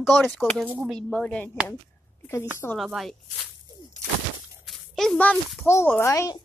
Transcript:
Go to school because we're gonna be murdering him because he stole our bike. His mom's poor, right?